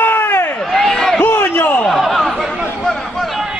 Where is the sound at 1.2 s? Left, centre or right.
Left.